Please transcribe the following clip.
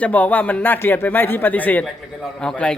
จะบอกว่ามันน่าเกลียดไปไหมที่ปฏิเสธ ไกลๆ เอาไกล